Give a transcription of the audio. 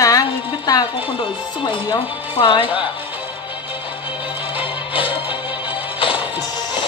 Ta, ngươi có biết ta có quân đội sức mạnh gì không? Phải.